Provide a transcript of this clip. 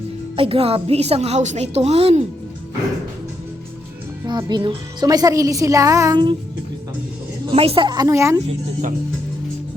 Ay, grabe, isang house na ito, han. Grabe, no? So, may sarili silang. May sa, ano yan? Tank.